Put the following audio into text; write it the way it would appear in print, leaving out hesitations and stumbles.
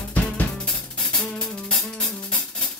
(no speech)